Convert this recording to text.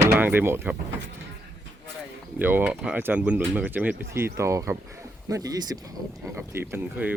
ล่างได้หมดครับ เดี๋ยวพระอาจารย์บุญหนุนมันก็จะไม่เฮ็ดพิธีต่อครับ น่าจะ26นะครับที่เป็นเคย